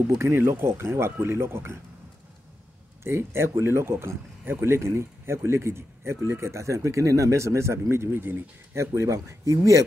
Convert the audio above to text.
Gbogbo kínní lọ́kọ̀ọ̀kan, ẹ wà kó lé lọ́kọ̀ọ̀kan, ẹ kò lé lọ́kọ̀ọ̀kan, ẹ kò lé kínní, ẹ kò lé kejì, ẹ kò lé kẹta. Sẹ́yìn pé kínní náà mẹ́sàn-án mẹ́sàn-án àbí méjì méjì ni ẹ kò lè bá wọn. Ìwé.